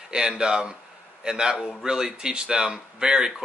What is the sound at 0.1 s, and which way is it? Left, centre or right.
Speech, centre.